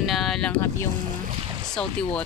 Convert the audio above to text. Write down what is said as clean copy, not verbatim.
Na langhap yung salty water.